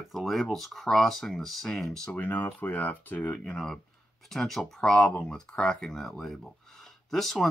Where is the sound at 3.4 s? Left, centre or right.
Centre.